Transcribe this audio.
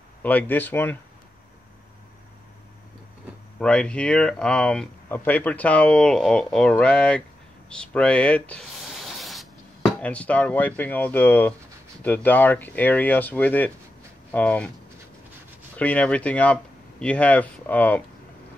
Like this one right here, a paper towel or rag, spray it and start wiping all the dark areas with it. Clean everything up. You have